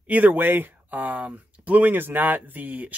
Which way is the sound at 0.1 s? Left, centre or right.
Right.